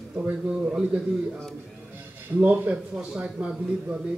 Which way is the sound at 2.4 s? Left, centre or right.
Right.